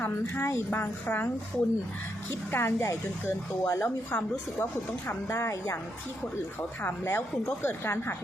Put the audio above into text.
ำให้บางครั้งคุณคิดการใหญ่จนเกินตัว แล้วมีความรู้สึกว่าคุณต้องทำได้อย่างที่คนอื่นเขาทำแล้วคุณก็เกิดการหัก